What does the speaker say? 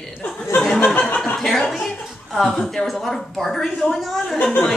And apparently, there was a lot of bartering going on, and